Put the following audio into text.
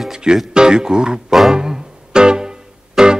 Getdi qurban.